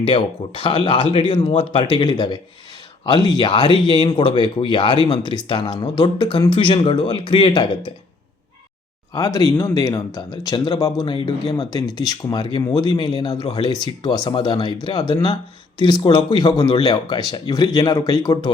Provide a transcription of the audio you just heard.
India ಒಕ್ಕೂಟ, ಅಲ್ಲಿ already ಒಂದು 30 ಪಾರ್ಟಿಗಳಿದ್ದಾವೆ. ಅಲ್ಲಿ ಯಾರಿಗೆ ಏನು ಕೊಡಬೇಕು, ಯಾರಿಗೆ ಮಂತ್ರಿ ಸ್ಥಾನ ಅನ್ನೋ ದೊಡ್ಡ ಕನ್ಫ್ಯೂಷನ್ಗಳು ಅಲ್ಲಿ ಕ್ರಿಯೇಟ್ ಆಗುತ್ತೆ. ಆದರೆ ಇನ್ನೊಂದೇನು ಅಂತ ಅಂದರೆ, ಚಂದ್ರಬಾಬು ನಾಯ್ಡುಗೆ ಮತ್ತು ನಿತೀಶ್ ಕುಮಾರ್ಗೆ ಮೋದಿ ಮೇಲೆ ಏನಾದರೂ ಹಳೆ ಸಿಟ್ಟು, ಅಸಮಾಧಾನ ಇದ್ದರೆ ಅದನ್ನು ತೀರಿಸ್ಕೊಳ್ಳೋಕ್ಕೂ ಇವಾಗ ಒಂದು ಒಳ್ಳೆಯ ಅವಕಾಶ. ಇವರಿಗೆ ಏನಾದ್ರು ಕೈ ಕೊಟ್ಟು.